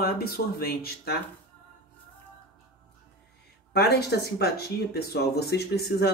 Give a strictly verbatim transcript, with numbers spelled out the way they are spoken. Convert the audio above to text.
Absorvente, tá? Para esta simpatia, pessoal, vocês precisarão